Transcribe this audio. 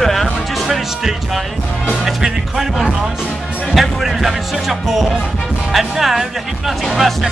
We just finished DJing. It's been an incredible night. Everybody was having such a ball. And now the Hypnotic Rasta.